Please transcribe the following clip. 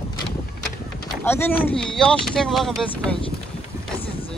I think you all should take a look at this bridge. This is